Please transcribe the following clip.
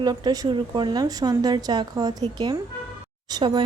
ব্লগটা শুরু করলাম সন্ধ্যার চা খাওয়া থেকে। সবাই।